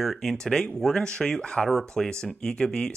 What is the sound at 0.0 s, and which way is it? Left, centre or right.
Speech, centre.